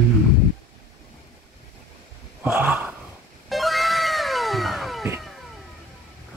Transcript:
Wow. Grabe.